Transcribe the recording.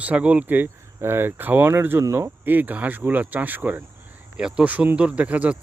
ছাগলকে খাওয়ানোর জন্য এই ঘাসগুলা চাষ করেন। এত সুন্দর দেখা যাচ্ছে।